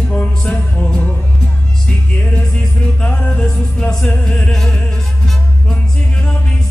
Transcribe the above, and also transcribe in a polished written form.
Consejo, si quieres disfrutar de sus placeres, consigue una.